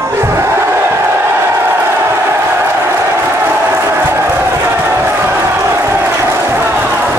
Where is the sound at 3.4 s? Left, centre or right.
Right.